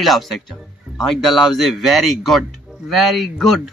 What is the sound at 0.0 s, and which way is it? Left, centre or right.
Speech, centre.